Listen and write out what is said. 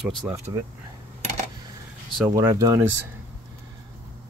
What's left of it. So what I've done is